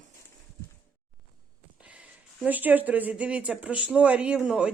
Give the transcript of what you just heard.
Ну що ж, друзі, дивіться, пройшло рівно.